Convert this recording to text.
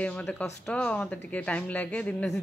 ମୋତେ କଷ୍ଟ, ମୋତେ ଟିକେ ଟାଇମ୍ ଲାଗେ ଦିନେ।